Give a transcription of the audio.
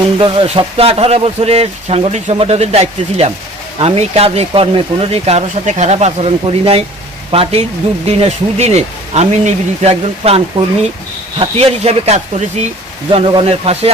17-18 বছরের সাংগঠনিক সম্পাদকের দায়িত্বে ছিলাম। আমি কাজে কর্মে কোনোদিন কারোর সাথে খারাপ আচরণ করি নাই। পার্টির দুর্দিনে সুদিনে আমি নিবেদিত একজন প্রাণকর্মী হাতিয়ার হিসাবে কাজ করেছি জনগণের পাশে।